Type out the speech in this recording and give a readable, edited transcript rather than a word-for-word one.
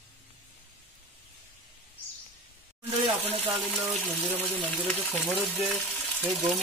मंडळी, आपण आता आलेलो आहोत मंदिरामध्ये. मंदिराच्या समोरच जे हे.